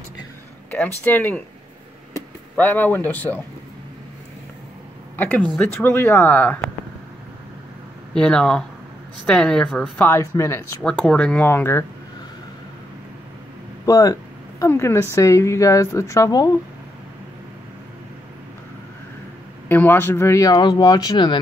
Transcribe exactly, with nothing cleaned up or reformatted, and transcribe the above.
Okay, I'm standing right at my windowsill. I could literally, uh, you know, stand here for five minutes recording longer. But I'm gonna save you guys the trouble and watch the video I was watching and then